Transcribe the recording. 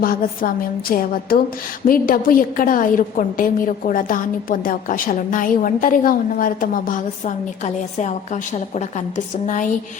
భాగస్వామ్యం చేయవద్దు. మీ డబ్బు ఎక్కడ ఇరుక్కుంటే మీరు కూడా దాన్ని పొందే అవకాశాలు ఉన్నాయి. ఒంటరిగా ఉన్నవారు తమ భాగస్వామిని కలిసే అవకాశాలు కూడా కనిపిస్తున్నాయి.